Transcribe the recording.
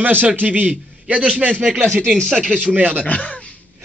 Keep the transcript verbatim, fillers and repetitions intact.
Muscle T V. Il y a deux semaines, ce mec-là, c'était une sacrée sous-merde.